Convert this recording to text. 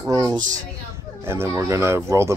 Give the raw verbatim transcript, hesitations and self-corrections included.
Rolls, and then we're gonna roll them.